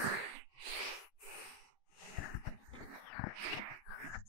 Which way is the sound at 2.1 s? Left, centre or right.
Left.